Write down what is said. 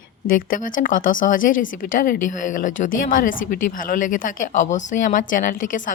দেখতে পাচ্ছেন কত সহজেই রেসিপিটা রেডি হয়ে গেল। যদি আমার রেসিপিটি ভালো লেগে থাকে অবশ্যই আমার চ্যানেলটিকে